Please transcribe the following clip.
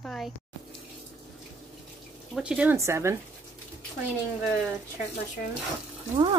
Bye. What you doing, Seven? Cleaning the shrimp mushrooms. Wow.